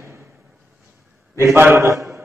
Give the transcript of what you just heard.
Nei fai.